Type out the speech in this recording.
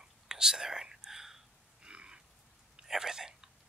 Considering everything.